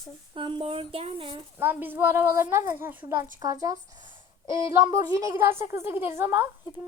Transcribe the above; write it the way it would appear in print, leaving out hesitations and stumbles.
Lamborghini. Lan biz bu arabaları nereden? Sen şuradan çıkaracağız. Lamborghini'ye gidersek hızlı gideriz ama hepimiz.